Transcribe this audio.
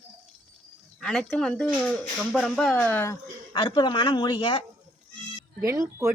அனைத்தும் வந்து ரொம்ப ரொம்ப அற்புதமான மூலிகை. வெண்கொடி.